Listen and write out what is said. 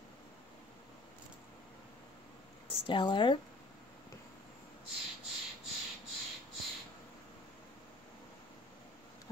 Stellar.